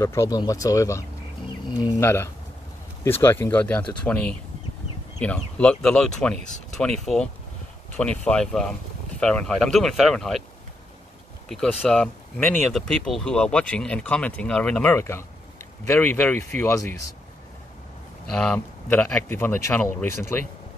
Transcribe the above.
A problem whatsoever. Nada. This guy can go down to 20, you know, the low 20s, 24, 25 Fahrenheit. I'm doing Fahrenheit because many of the people who are watching and commenting are in America. Very, very few Aussies that are active on the channel recently.